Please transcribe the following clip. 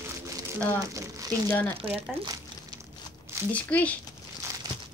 Pink donut. Kelihatan? Di squish.